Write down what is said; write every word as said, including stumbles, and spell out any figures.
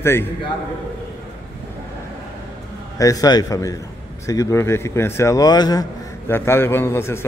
Aí. Obrigado, viu? É isso aí, família. O seguidor veio aqui conhecer a loja. Já tá levando os acessórios.